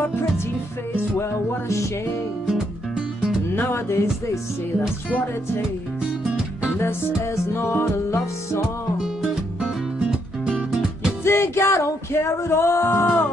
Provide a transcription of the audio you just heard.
Pretty face, well, what a shame. Nowadays they say that's what it takes. And this is not a love song. You think I don't care at all?